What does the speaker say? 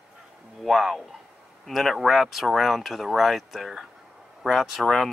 Wow. And then it wraps around to the right there. Wraps around.